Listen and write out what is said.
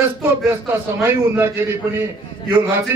यस्तो व्यस्त समय हुँदाखेरि पनि यो।